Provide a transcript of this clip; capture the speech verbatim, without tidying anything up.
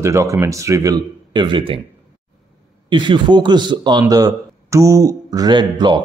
The documents reveal everything. If you focus on the two red blocks,